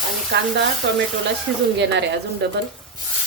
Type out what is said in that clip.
आणि कांदा टोमॅटोला शिजून घेणार आहे अजून डबल.